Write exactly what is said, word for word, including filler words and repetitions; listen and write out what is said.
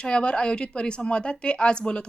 विषयावर आयोजित परिसंवादात ते आज बोलत.